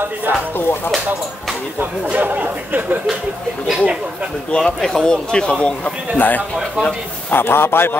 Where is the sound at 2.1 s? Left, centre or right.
Right.